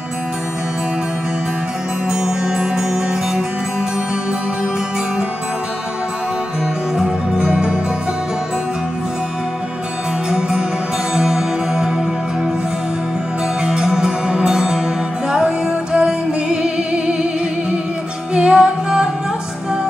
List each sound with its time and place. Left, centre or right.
2.0 s music: centre
7.0 s music: centre
11.1 s music: centre
13.6 s music: centre
18.3 s music: centre